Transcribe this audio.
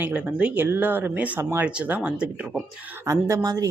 வந்து எல்லாருமே சமாளித்து தான் வந்துக்கிட்டு இருக்கோம். அந்த மாதிரி.